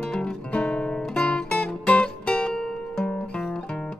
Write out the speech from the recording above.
(no speech)